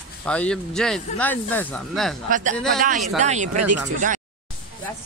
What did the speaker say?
Pa je, ne znam, ne znam. Pa daj im predikciju, daj.